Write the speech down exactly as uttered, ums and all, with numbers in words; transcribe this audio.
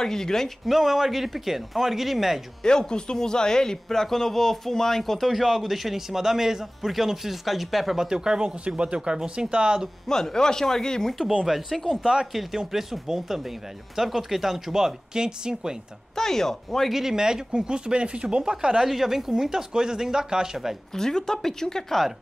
Arguile grande, não é um arguile pequeno, é um arguile médio. Eu costumo usar ele pra quando eu vou fumar enquanto eu jogo, deixo ele em cima da mesa, porque eu não preciso ficar de pé pra bater o carvão, consigo bater o carvão sentado. Mano, eu achei um arguile muito bom, velho. Sem contar que ele tem um preço bom também, velho. Sabe quanto que ele tá no Tio Bob? quinhentos e cinquenta. Tá aí, ó, um arguile médio com custo-benefício bom pra caralho e já vem com muitas coisas dentro da caixa, velho. Inclusive o tapetinho que é caro.